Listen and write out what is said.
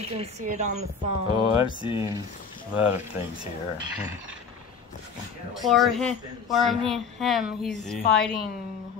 You can see it on the phone. Oh, I've seen a lot of things here. For him, he's fighting.